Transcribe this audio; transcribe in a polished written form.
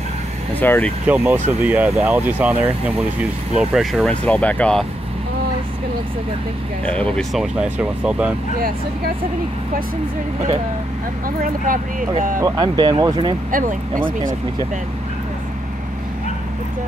It's already killed most of the algae on there. Then we'll just use low pressure to rinse it all back off. Oh, this is gonna look so good. Thank you guys. Yeah, it'll be so much nicer once it's all done. Yeah, so if you guys have any questions or anything, Okay. I'm around the property. Okay. Well, I'm Ben. What was your name? Emily. Emily. Nice to meet you. Ben. Yes. But,